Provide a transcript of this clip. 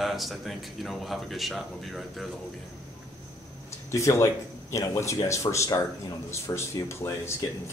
I think, we'll have a good shot and we'll be right there the whole game. Do you feel like, once you guys first start, those first few plays, getting